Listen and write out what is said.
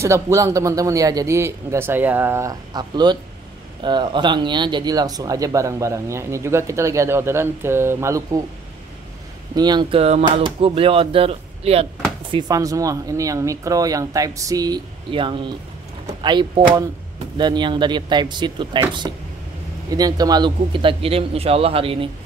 Sudah pulang teman-teman ya, jadi nggak saya upload orangnya, jadi langsung aja barang-barangnya. Ini juga kita lagi ada orderan ke Maluku. Ini yang ke Maluku beliau order, lihat Vivan semua. Ini yang micro, yang Type C, yang iPhone, dan yang dari Type C to Type C. Ini yang ke Maluku kita kirim insya Allah hari ini.